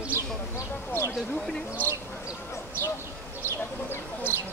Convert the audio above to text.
Dat hoeft niet.